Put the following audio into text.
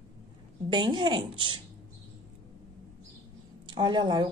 Bem rente. Olha lá, eu